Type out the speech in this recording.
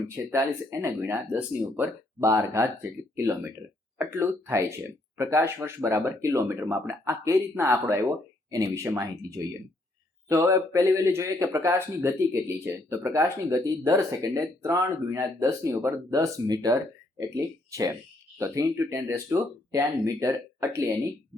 46 એને ગુણ્યા 10ની ઉપર 12 ઘાત જેટલી કિલોમીટર આટલું થાય છે. પ્રકાશ વર્ષ બરાબર કિલોમીટરમાં આપણે આ કઈ રીતના આંકડો આવ્યો એની વિશે માહિતી જોઈએ. તો હવે પહેલી વહેલી જોઈએ કે પ્રકાશની ગતિ કેટલી છે. તો પ્રકાશની ગતિ દર સેકન્ડે 3 ગુણ્યા 10ની ઉપર 10 મીટર એટલી છે. તો 3 into 10 raise to 10 meter આટલી એની.